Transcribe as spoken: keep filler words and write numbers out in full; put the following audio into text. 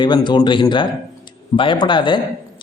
இறைவன் தோன்றுகின்றார். பயப்படாத.